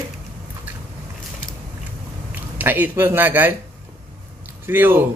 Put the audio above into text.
I eat first now, guys. See you.